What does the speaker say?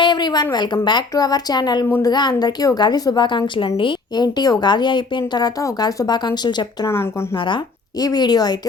Everyone, welcome back to our channel. ముందుగా అందరికీ ఉగాది శుభాకాంక్షలు అండి. ఏంటి ఉగాది అయిపోయిన తర్వాత ఉగాది శుభాకాంక్షలు చెప్తున్నాను అనుకుంటున్నారా? ఈ వీడియో అయితే